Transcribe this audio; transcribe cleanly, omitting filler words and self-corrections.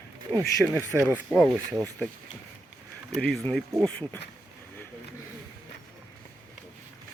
Ну, ще не все розклалося, ось так різний посуд.